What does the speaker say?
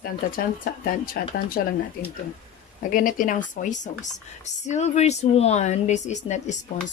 Tansya lang natin to. Lagyan natin ng soy sauce. Silver Swan, this is not sponsored.